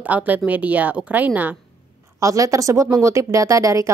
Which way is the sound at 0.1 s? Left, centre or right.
Right.